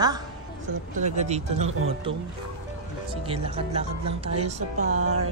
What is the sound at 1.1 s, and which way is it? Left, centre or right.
Speech, centre.